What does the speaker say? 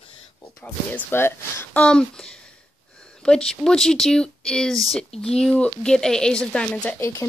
Well, probably is, but what you do is you get a ace of diamonds. It can